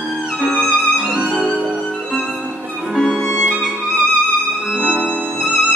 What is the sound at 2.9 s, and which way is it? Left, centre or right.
Music, centre.